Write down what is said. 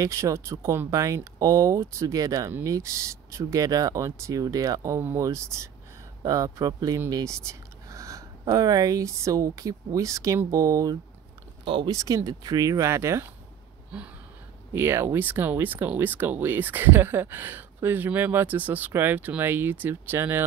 Make sure to combine all together, mix together until they are almost properly mixed. Alright, so keep whisking bowl, or whisking the three rather. Yeah, whisk and whisk and whisk and whisk. Please remember to subscribe to my YouTube channel.